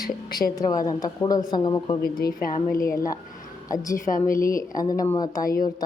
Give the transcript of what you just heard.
ಕ್ಷೇತ್ರವಾದಂಥ ಕೂಡಲ ಸಂಗಮಕ್ಕೆ ಹೋಗಿದ್ವಿ. ಫ್ಯಾಮಿಲಿ ಎಲ್ಲ, ಅಜ್ಜಿ ಫ್ಯಾಮಿಲಿ ಅಂದರೆ ನಮ್ಮ ತಾಯಿಯವ್ರ.